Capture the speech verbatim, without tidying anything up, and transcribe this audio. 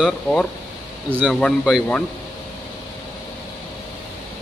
Or one by one.